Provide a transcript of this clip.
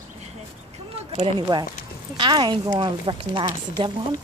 But anyway, I ain't going to recognize the devil. I'm